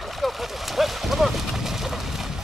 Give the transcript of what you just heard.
Let's go, Pepper. Pepper, come on.